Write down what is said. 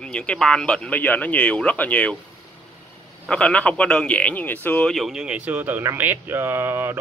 Những cái ban bệnh bây giờ nó nhiều, rất là nhiều. Nó không có đơn giản như ngày xưa. Ví dụ như ngày xưa từ 5S.